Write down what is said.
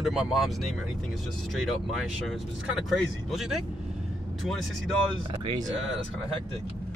Under my mom's name or anything. It's just straight up my insurance. But it's kind of crazy, don't you think? $260. That's crazy. Yeah, that's kind of hectic.